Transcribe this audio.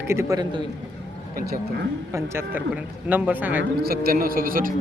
कितीपर्यंत होईल? 75. 75पर्यंत. नंबर सांगायचा. 9767.